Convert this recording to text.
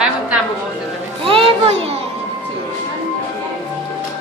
Ajmo tamo ovde. Evo je.